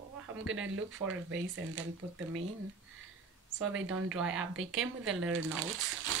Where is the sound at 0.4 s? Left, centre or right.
Right.